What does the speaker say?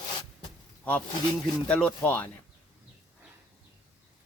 หอบขี้ดินขึ้นแต่รถพ่อเนี่ย